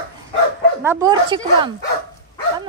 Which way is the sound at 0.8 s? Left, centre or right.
Centre.